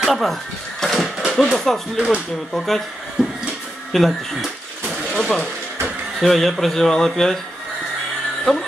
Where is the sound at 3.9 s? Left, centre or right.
Centre.